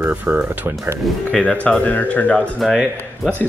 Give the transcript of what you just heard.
For a twin parent. Okay, that's how dinner turned out tonight. Leslie's